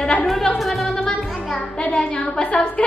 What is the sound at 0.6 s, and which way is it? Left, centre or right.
Music, centre.